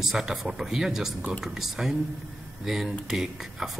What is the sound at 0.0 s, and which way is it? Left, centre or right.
Speech, centre.